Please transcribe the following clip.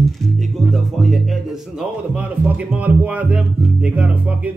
You go to fire Edison, all the motherfucking mother boys them, they got a fucking.